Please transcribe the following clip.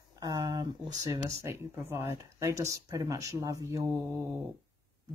Or service that you provide. They just pretty much love your